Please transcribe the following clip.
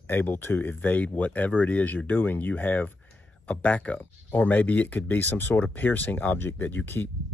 able to evade whatever it is you're doing, you have a backup. Or maybe it could be some sort of piercing object that you keep.